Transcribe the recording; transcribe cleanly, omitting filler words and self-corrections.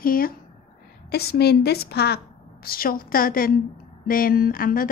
Here, it means this part shorter than another.